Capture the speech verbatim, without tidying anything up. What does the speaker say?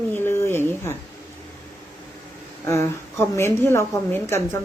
มีเลยอย่างนี้ค่ะ คอมเมนต์ที่เราคอมเมนต์กัน